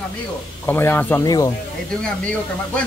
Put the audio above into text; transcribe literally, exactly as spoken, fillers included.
Amigo. ¿Cómo llama su amigo? Es de un amigo que más... Bueno.